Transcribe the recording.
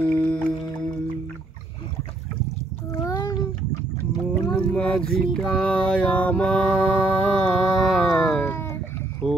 মন মাঝিটায় আমার।